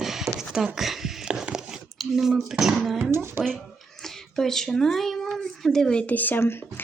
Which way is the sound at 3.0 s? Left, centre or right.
Right.